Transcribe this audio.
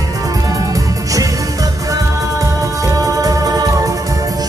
Trên bao cao.